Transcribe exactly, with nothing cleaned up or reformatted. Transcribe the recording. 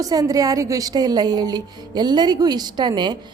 ದೋಸೆ ಅಂದರೆ ಯಾರಿಗೂ ಇಷ್ಟ ಇಲ್ಲ ಹೇಳಿ? ಎಲ್ಲರಿಗೂ ಇಷ್ಟನೇ.